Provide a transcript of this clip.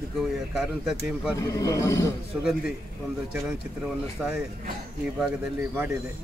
ಇದಕ್ಕೂ Karanth theme park ಇದಕ್ಕೂ ಒಂದು ಸುಗಂಧಿ ಒಂದು ಚಲನಚಿತ್ರವನ್ನು ಸಹ ಈ ಭಾಗದಲ್ಲಿ ಮಾಡಿದೆ.